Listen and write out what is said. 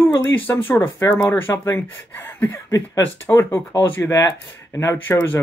Release some sort of pheromone or something? Because Toto calls you that, and now Chozo